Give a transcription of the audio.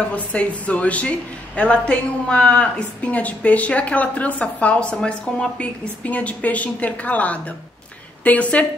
Vocês hoje. Ela tem uma espinha de peixe, é aquela trança falsa, mas com uma espinha de peixe intercalada. Tenho certeza.